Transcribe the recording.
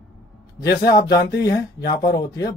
जैसे आप जानते ही हैं, यहाँ पर होती है।